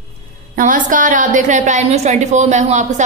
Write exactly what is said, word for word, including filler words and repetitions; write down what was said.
नमस्कार, आप देख रहे हैं प्राइम न्यूज चौबीस। मैं हूं आपके साथ।